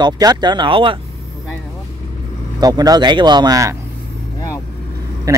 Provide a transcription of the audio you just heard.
Cột chết cho nó nổ á. Cột cái đó gãy cái bơm mà. Thấy không? Cái này.